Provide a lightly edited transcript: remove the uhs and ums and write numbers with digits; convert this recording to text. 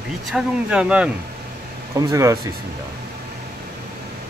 미착용자만 검색을 할 수 있습니다.